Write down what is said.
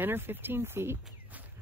10 or 15 feet.